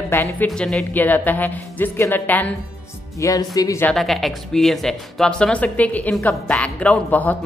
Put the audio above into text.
Benefit generate किया जाता है, जिसके अंदर 10 ईयर से भी ज़्यादा का एक्सपीरियंस है। तो आप समझ सकते हैं कि इनका बैकग्राउंड बहुत।